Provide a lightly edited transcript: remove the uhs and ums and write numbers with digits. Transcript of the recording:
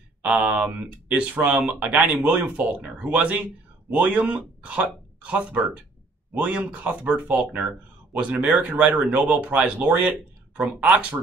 Is from a guy named William Faulkner. Who was he? William Cuthbert. William Cuthbert Faulkner was an American writer and Nobel Prize laureate from Oxford.